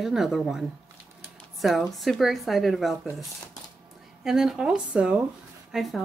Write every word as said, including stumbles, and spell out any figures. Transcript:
Another one. So super excited about this. And then also I found